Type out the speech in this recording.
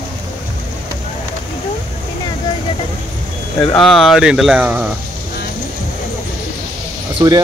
ആ, അവിടെ ഉണ്ടല്ലേ. ആ, സൂര്യ.